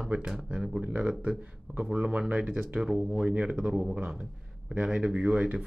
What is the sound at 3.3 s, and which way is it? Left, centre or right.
Speech, right.